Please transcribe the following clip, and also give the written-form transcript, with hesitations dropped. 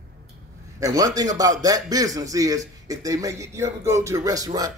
And one thing about that business is, if they make you ever go to a restaurant